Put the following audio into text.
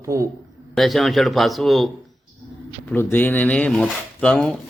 ఉప్పు, అర చెంచాడు పసుపు. ఇప్పుడు దీనిని మొత్తం.